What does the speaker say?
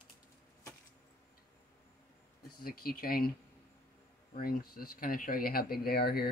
This is a keychain ring, so just kind of show you how big they are here.